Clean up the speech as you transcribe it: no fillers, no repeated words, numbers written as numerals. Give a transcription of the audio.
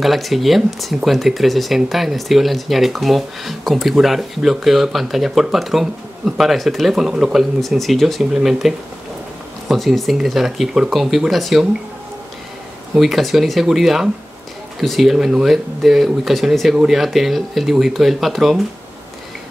Galaxy Y5360. En este video les enseñaré cómo configurar el bloqueo de pantalla por patrón para este teléfono, lo cual es muy sencillo. Simplemente consiste en ingresar aquí por configuración, ubicación y seguridad. Inclusive el menú de ubicación y seguridad tiene el dibujito del patrón.